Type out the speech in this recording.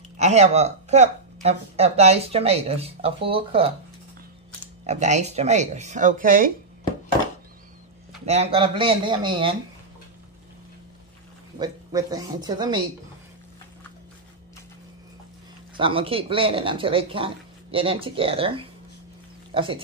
I have a cup of diced tomatoes, a full cup of diced tomatoes, okay? Now I'm going to blend them in into the meat. So I'm going to keep blending until they kind of get in together. Because it